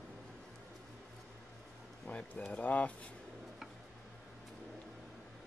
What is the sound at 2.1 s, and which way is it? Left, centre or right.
Speech, left.